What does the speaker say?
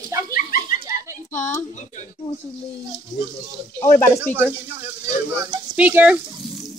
Huh? Won't you leave? Oh, what about a speaker? Speaker.